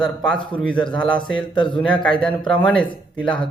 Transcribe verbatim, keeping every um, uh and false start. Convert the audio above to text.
हजार पाच पूर्वी जर झाला असेल तर जुन्या कायद्यांप्रमाणेच तिला हक्क.